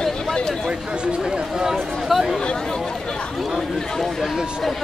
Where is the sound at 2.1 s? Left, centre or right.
Centre.